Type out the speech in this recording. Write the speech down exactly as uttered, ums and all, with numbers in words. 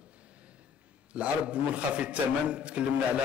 العرض المنخفض الثمن، تكلمنا على.